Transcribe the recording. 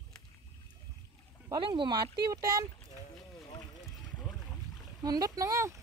Paling bu mati beten. Ngendut nengah.